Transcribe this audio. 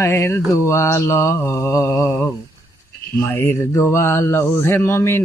মায়ের দোয়া লও, মায়ের দোয়া লও হে মমিন।